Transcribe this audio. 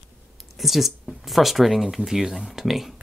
It's just frustrating and confusing to me.